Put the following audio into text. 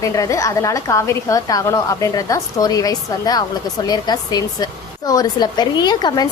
அப்படின்றது. அதனால காவேரி ஹர்ட் ஆகணும் அப்படின்றது தான் ஸ்டோரி வைஸ் வந்து அவங்களுக்கு சொல்லியிருக்க சீன்ஸ். ஸோ ஒரு சில பெரிய கமெண்ட்ஸ்.